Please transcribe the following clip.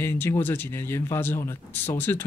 经过这几年研发之后呢，首次推。